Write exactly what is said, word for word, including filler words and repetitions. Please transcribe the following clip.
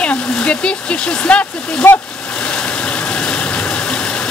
две тысячи шестнадцатый год.